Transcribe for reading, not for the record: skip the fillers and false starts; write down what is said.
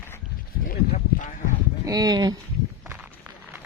โอ้ย ทับตายห่า อืม